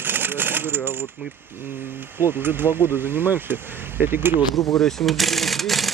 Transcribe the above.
Я тебе говорю, а вот мы плот уже 2 года занимаемся. Я тебе говорю, вот, грубо говоря, если мы будем вот здесь,